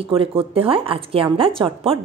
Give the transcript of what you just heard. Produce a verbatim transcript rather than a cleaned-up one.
করে করতে হয় আজকে আমরা চটপট।